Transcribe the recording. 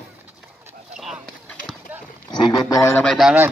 Segundo kayo na may tangan.